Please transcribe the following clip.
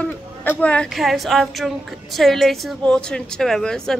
A workout, I've drunk 2 litres of water in 2 hours and